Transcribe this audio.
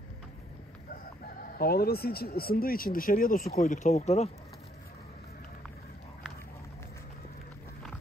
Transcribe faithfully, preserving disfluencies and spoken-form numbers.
Havalar ısındığı için dışarıya da su koyduk tavuklara.